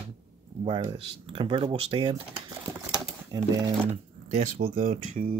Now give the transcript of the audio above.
Wireless convertible stand, and then this will go to